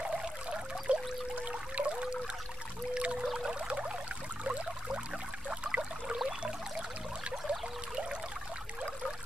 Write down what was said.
(no speech)